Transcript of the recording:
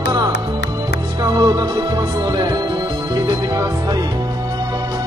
たら2時間ほど歌っていきますので、聴いてってください。